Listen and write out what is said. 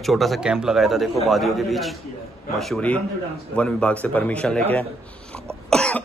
छोटा सा कैंप लगाया था देखो वादियों के बीच, मसूरी वन विभाग से परमिशन लेके।